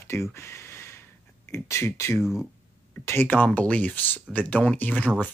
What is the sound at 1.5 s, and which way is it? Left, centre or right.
Speech, left.